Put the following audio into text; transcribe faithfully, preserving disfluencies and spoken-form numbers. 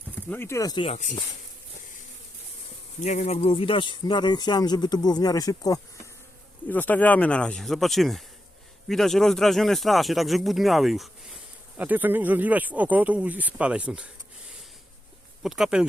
No i tyle z tej akcji. Nie wiem, jak było widać. W miarę chciałem, żeby to było w miarę szybko. I zostawiamy na razie. Zobaczymy. Widać, rozdrażnione strasznie, także głód miały już. A ty, co mnie urządliłaś w oko, to spadaj stąd. Pod kapelusz.